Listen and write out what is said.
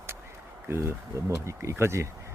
뭐, 이까지.